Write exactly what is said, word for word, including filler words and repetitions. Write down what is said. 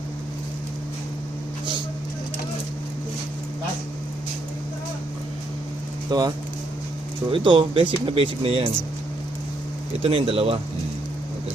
Ito ah. So ito, basic na basic na yan. Ito na yung dalawa. Mm. Okay.